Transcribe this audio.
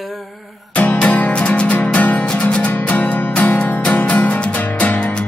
(no speech)